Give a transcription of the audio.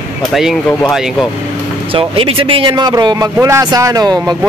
Patayin ko, buhayin ko. So, ibig sabihin yan mga bro, magmula sa ano, magmula